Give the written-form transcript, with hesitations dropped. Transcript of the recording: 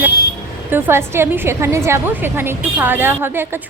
তো ফার্স্টে আমি সেখানে যাব, সেখানে একটু খাওয়া দাওয়া হবে, একটা।